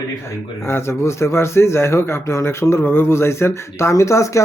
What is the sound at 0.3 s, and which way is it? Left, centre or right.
Speech, left.